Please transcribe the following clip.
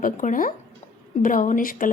కూడా brownish colour.